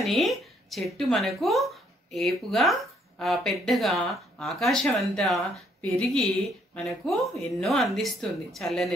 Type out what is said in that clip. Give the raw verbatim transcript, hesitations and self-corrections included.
అని చెట్టు మనకు ఏపుగా పెద్దగా ఆకాశం అంతా పెరిగి మనకు ఎన్నో అందిస్తుంది. చల్లని.